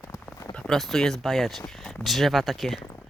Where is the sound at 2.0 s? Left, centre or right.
Centre.